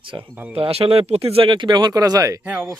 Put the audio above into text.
ভালো। তো আসলে প্রতি জায়গায় কি ব্যবহার করা যায়? হ্যাঁ, অবশ্যই।